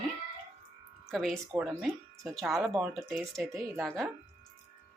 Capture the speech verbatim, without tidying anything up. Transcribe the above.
ఇంకా వేసుకోవడమే. సో చాలా బాగుంటుంది టేస్ట్ అయితే ఇలాగా.